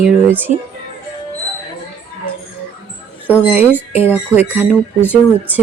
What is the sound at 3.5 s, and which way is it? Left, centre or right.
Speech, centre.